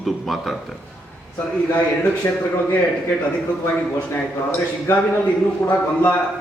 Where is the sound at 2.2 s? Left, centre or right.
Left.